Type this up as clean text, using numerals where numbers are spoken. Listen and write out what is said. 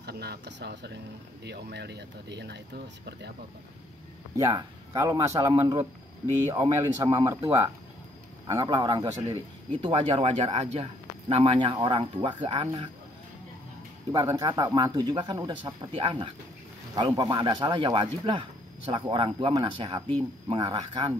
Karena kesal sering diomeli atau dihina itu seperti apa, Pak? Ya, kalau masalah menurut diomelin sama mertua, anggaplah orang tua sendiri, itu wajar-wajar aja. Namanya orang tua ke anak. Ibaratkan kata, mantu juga kan udah seperti anak. Kalau umpama ada salah ya wajiblah selaku orang tua menasehatin, mengarahkan.